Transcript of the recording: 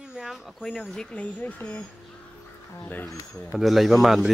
ꯃꯌꯥꯝ, ꯑꯩꯈꯣꯏꯅ ꯍꯧꯖꯤꯛ ꯂꯩꯗꯣꯏꯁꯦ꯫ ꯂꯩꯔꯤꯁꯦ꯫ ꯑꯗꯣ ꯂꯩꯕ ꯃꯥꯟꯕꯗꯤ꯫